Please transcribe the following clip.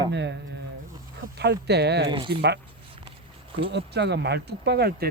그다음에 흙 팔 때, 그 업자가 말뚝 박을 때.